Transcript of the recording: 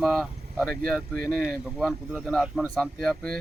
હારે ગયા તો એને ભગવાન કુદરત એના આત્માને શાંતિ આપે.